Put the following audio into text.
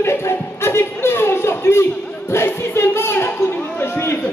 Être avec nous aujourd'hui, précisément la communauté juive.